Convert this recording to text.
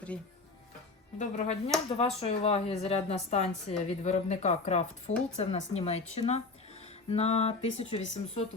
Три. Доброго дня! До вашої уваги зарядна станція від виробника Kraftful, це в нас Німеччина, на 1800.